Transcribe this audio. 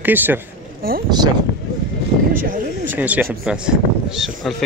كاين الشرف. الشرف كاين شي حاجة، كاين شي حبات الشرف.